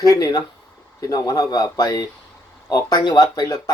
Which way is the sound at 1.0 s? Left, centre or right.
Left.